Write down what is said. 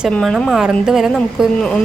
പച്ചമണം മാറുന്നത് വരെ നമുക്കൊന്ന്